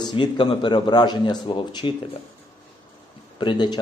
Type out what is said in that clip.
Свідками переображення свого вчителя. Прийде час.